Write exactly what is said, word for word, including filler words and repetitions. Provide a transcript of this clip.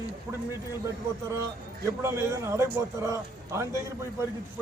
ఇప్పుడు మీటింగ్లు పెట్టిపోతారా, ఎప్పుడన్నా ఏదైనా అడగపోతారా, ఆయన దగ్గర పోయి పరిగెత్తి.